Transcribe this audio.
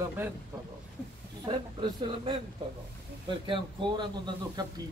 Lamentano, sempre si lamentano, perché ancora non hanno capito.